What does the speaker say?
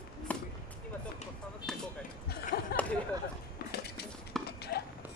今ちょっと寒くて後悔。